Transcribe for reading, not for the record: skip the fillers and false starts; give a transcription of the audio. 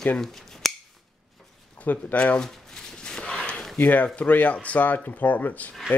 Can clip it down. You have three outside compartments.